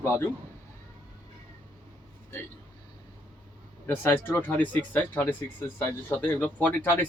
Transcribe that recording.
Palazzo. এই এটা সাইজটা হলো 36 সাইজ, 36 সাইজের সাথে এগুলো 40 30।